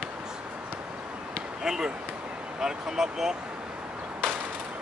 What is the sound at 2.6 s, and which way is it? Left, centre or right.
Speech, centre.